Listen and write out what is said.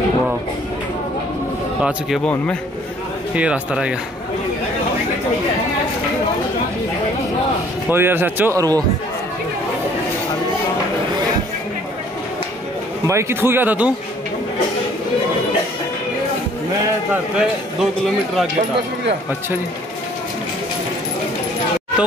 वाह, आ चुके हैं भवन में, ये रास्ता रह गया। और यार सचो और वो भाई कित खो गया था तू? मैं घर पे 2 किलोमीटर आगे था। अच्छा जी। तो।